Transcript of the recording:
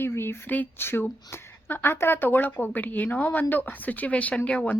TV, fridge ಆ ಥರ ತೊಗೊಳಕ್ಕೆ ಹೋಗ್ಬೇಡಿ. ಏನೋ ಒಂದು ಸಿಚುವೇಶನ್ಗೆ ಒಂದು.